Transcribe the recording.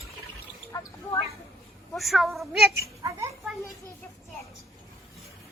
По шаурме. А дай спагетти и тефтели.